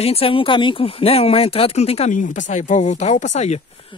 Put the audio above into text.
A gente saiu num caminho, né? Uma entrada que não tem caminho pra sair, pra voltar ou pra sair.